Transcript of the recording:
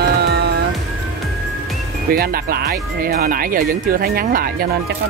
Việt Anh đặt lại thì hồi nãy giờ vẫn chưa thấy nhắn lại, cho nên chắc có.